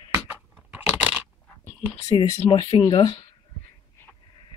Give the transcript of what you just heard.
See, this is my finger.